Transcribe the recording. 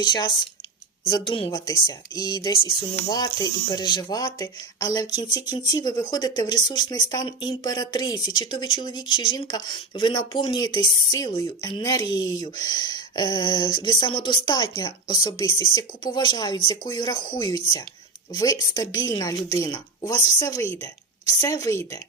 Час задумуватися і десь і сумувати, і переживати, але в кінці кінців ви виходите в ресурсний стан імператриці, чи то ви чоловік, чи жінка, ви наповнюєтесь силою, енергією, ви самодостатня особистість, яку поважають, з якою рахуються. Ви стабільна людина, у вас все вийде, все вийде.